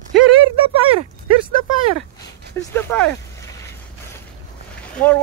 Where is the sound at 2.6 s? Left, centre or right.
Centre.